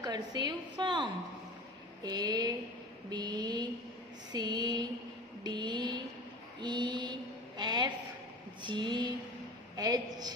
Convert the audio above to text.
Cursive form. A B C D E F G H.